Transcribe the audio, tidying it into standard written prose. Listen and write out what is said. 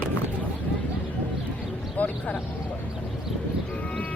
머리카락. 머리카락.